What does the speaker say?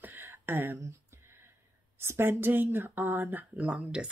Spending on long distance.